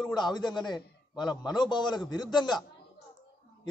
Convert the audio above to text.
కూడా ఆ విధంగానే వాళ్ళ మనోభావాలకు విరుద్ధంగా.